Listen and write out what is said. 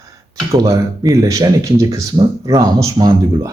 Tik olarak birleşen ikinci kısmı ramus mandibula.